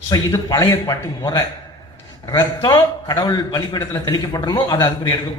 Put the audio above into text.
So இது பழைய ஏற்பாட்டு முறை. ரத்தம் கடவுள் பலிபீடத்துல தெளிக்கப்படணும், அதை அதுக்குரிய எடுக்க.